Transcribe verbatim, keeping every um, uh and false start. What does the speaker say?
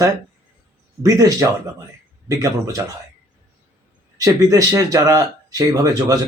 বিদেশ যাওয়ার ব্যাপারে বিজ্ঞাপন প্রচার হয়। সে বিদেশের যারা সেইভাবে যোগাযোগ।